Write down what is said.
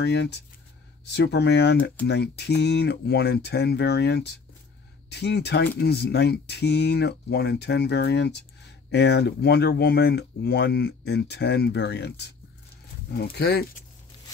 Superman 19, 1 in 10 variant, Teen Titans 19, 1 in 10 variant, and Wonder Woman 1 in 10 variant. Okay.